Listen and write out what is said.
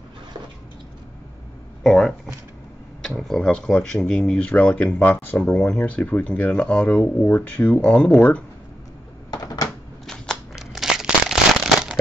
All right. Clubhouse Collection game used relic in box number 1 here. See if we can get an auto or two on the board.